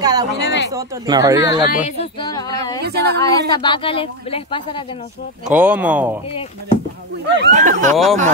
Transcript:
Cada uno de nosotros. No, díganla, pues. A estas vacas les pasa las de nosotros. ¿Cómo? ¿Cómo?